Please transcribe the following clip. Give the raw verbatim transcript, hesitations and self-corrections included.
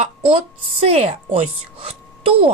Оце ось хто?